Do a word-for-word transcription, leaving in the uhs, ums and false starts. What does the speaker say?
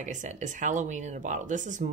Like I said, is Halloween in a bottle. This is